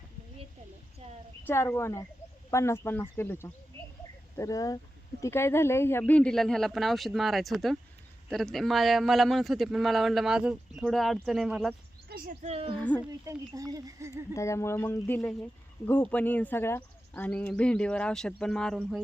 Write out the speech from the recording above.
चार गोण्या 50-50 किलोच्या. तर ती काय झालंय, ह्या भेंडीला आणि ह्याला पण औषध मारायचं होतं. तर ते मला म्हणत होते, पण मला म्हणलं माझं थोडं अडचण आहे मलाच, त्याच्यामुळं मग दिलं. हे गहू पण येईन सगळा आणि भेंडीवर औषध पण मारून होईल.